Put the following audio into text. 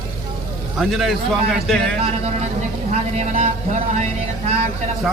ఆంజనేయ స్వామి అంటే.